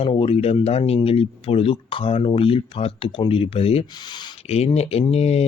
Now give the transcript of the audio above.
ஒரு இடம்தான் நீங்கள் இப்பொழுது காணொளியில் பார்த்து கொண்டிருப்பது. என்ன என்ன?